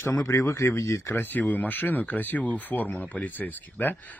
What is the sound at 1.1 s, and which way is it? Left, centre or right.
Speech, left.